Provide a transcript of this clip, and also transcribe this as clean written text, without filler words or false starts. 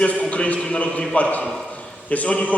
Зв'язку Української народної партії. Я сьогодні